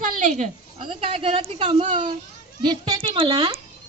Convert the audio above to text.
चाललंय ग? अगं काय घरातली कामं. दिसते ती मला.